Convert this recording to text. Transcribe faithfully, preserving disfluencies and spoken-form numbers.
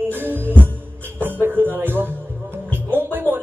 ไม่คืออะไรวะ งงไปหมด